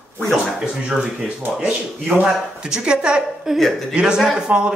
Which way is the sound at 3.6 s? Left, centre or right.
Centre.